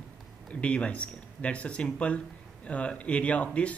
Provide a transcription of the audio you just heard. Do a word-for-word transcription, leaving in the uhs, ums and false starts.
dy square. That's a simple uh, area of this.